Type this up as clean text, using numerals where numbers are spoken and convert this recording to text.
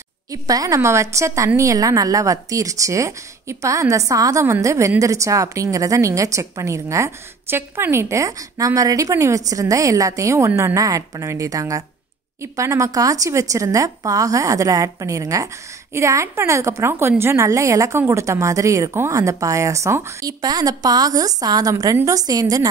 இப்போ நம்ம வச்ச தண்ணியெல்லாம் நல்லா வத்திருச்சு. இப்போ அந்த சாதம் வந்து வெந்துருச்சா அப்படிங்கிறத நீங்கள் செக் பண்ணிடுங்க. செக் பண்ணிவிட்டு நம்ம ரெடி பண்ணி வச்சுருந்த எல்லாத்தையும் ஒன்று ஒன்றா ஆட் பண்ண வேண்டியதாங்க. இப்போ நம்ம காய்ச்சி வச்சுருந்த பாகை அதில் ஆட் பண்ணிடுங்க. இதை ஆட் பண்ணதுக்கப்புறம் கொஞ்சம் நல்ல இலக்கம் கொடுத்த மாதிரி இருக்கும் அந்த பாயாசம். இப்போ அந்த பாகு சாதம் ரெண்டும் சேர்ந்து.